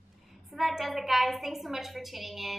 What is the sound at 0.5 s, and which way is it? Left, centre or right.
A woman's voice, centre.